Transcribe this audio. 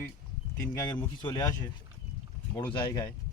তিন গাঙের মুখী চলে আসে বড় জায়গায়।